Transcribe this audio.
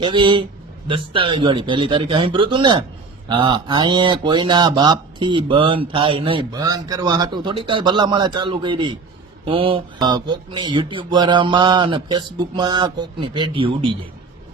કેવી દસ્તાવેજ વાળી પહેલી તારીખે અહીં હતું ને? હા, અહીંયા કોઈના બાપથી બંધ થાય નહીં. બંધ કરવા હાટું થોડી કઈ ભલામણા ચાલુ કરી. હું કોકની યુટ્યુબ વાળામાં અને ફેસબુકમાં કોકની પેઢી ઉડી જાય.